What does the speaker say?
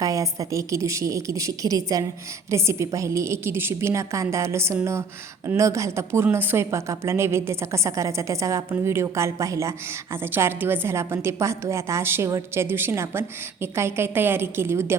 काय असतात. एके दिवशी खिरीचा रेसिपी पाहिली, एके दिवशी बिना कांदा लसूण न न घालता पूर्ण स्वयंपाक आपला नैवेद्याचा कसा करायचा त्याचा आपण व्हिडिओ काल पाहिला. आता 4 दिवस झाला आपण ते पाहतोय. आता आज शेवटच्या दिवशी ना आपण मी काय काय तयारी केली उद्या.